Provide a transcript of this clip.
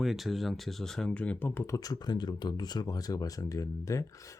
제조장치에서 사용 중에 펌프 도출 플랜지로부터 누설과 화재가 발생되었는데,